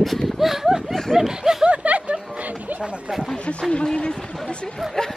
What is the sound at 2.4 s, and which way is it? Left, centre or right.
Bow-wow, right.